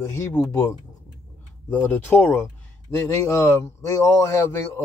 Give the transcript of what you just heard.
Hebrew book, the Torah. They all have their